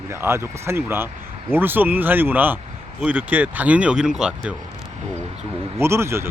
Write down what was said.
그냥 아, 저거 산이구나, 오를 수 없는 산이구나, 뭐 이렇게 당연히 여기는 것 같아요. 뭐 못 오르죠.